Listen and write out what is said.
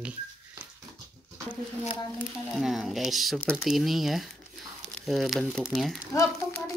Nah guys, seperti ini ya bentuknya.